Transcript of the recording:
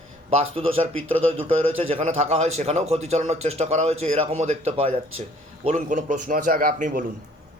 বাস্তুদোষ আর পিতৃদোষ দুটোই রয়েছে, যেখানে থাকা হয় সেখানেও ক্ষতি চালানোর চেষ্টা করা হয়েছে, এরকমও দেখতে পাওয়া যাচ্ছে। বলুন, কোনো প্রশ্ন আছে? আগে আপনি বলুন।